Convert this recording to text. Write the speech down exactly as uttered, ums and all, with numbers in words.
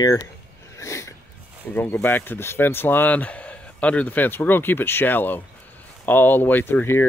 Here, we're gonna go back to this fence line, under the fence. We're gonna keep it shallow all the way through here.